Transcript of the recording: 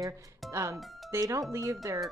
They don't leave their